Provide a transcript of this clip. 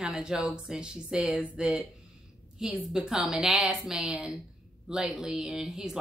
Kind of jokes, and she says that he's become an ass man lately, and he's